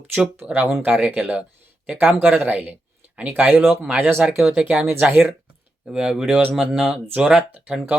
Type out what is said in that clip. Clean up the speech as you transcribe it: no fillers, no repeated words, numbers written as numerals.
गुपचूप राहून कार्य केलं, ते काम करत राहिले. आणि काही लोक माझ्यासारखे होते की आम्ही जाहीर व्हिडिओजमधनं जोरात ठणकावून.